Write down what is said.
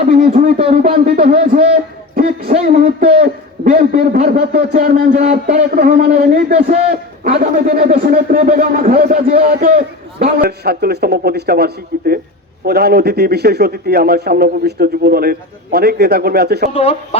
ঝুড়িতে রূপান্তরিত হয়েছে। ঠিক সেই মুহূর্তে বিএনপির ভারপ্রাপ্ত চেয়ারম্যান জনাব তারেক রহমানের নির্দেশে আগামী দিনে দেশনেত্রী বেগম খালেদা জিয়াকে 47তম প্রতিষ্ঠা বার্ষিকীতে প্রধান অতিথি, বিশেষ অতিথি, আমার সামনে উপবিষ্ট যুব দলের অনেক নেতাকর্মী আছে।